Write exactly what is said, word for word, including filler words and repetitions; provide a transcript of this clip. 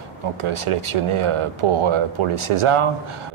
Donc euh, sélectionné pour, pour les Césars.